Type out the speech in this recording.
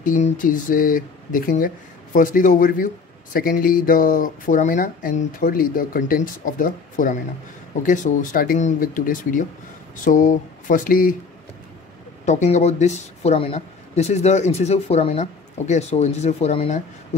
तीन चीज़ें देखेंगे। Firstly the overview, secondly the foramina and thirdly the contents of the foramina. Okay, so starting with today's video. So firstly talking about this foramina, this is the incisive foramina. Okay, so incisive foramina.